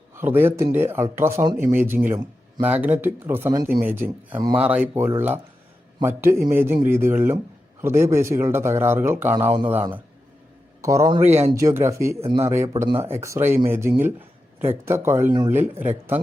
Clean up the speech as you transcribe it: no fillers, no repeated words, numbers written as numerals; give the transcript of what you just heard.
ഹൃദയത്തിൻ്റെ ultrasound ഇമേജിങ്ങിലും magnetic resonance imaging MRI പോലുള്ള മറ്റ് ഇമേജിംഗ് രീതികളിലും ഹൃദയപേശികളുടെ തകരാറുകൾ കാണാവുന്നതാണ്. കൊറോണറി ആൻജിയോഗ്രാഫി എന്നറിയപ്പെടുന്ന എക്സ്റേ ഇമേജിങ്ങിൽ രക്തക്കുഴലിനുള്ളിൽ രക്തം